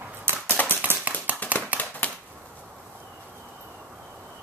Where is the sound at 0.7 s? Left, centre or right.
Right.